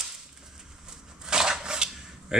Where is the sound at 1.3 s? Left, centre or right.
Right.